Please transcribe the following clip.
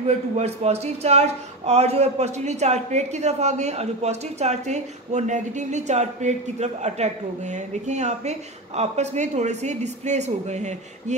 हुए towards positive charge, और जो है positively charge plate की तरफ आ गए और जो पॉजिटिव चार्ज थे वो negatively charge plate की तरफ अट्रैक्ट हो गए हैं। देखिए यहाँ पे आपस में थोड़े से डिस्प्लेस हो गए हैं। ये।